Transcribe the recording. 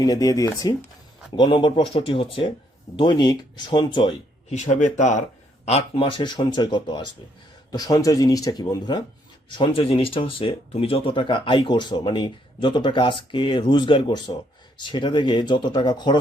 দিয়ে দিয়েছি। গ নম্বর প্রশ্নটি হচ্ছে দৈনিক সঞ্চয় হিসাবে তার 8 মাসের সঞ্চয় কত আসবে? তো সঞ্চয় জিনিসটা কি বন্ধুরা? সঞ্চয় জিনিসটা হচ্ছে তুমি যত টাকা আয় করছো, মানে যত টাকা আজকে রোজগার করছো সেটা থেকে যত টাকা খরচ।